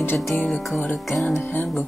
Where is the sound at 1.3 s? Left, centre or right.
Left.